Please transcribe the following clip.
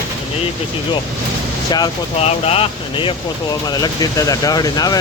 અને એ પછી જો ચાર કોથળા આવડા અને એક કોથળો અમારે લગધીર દાદા ઢહડીને આવે.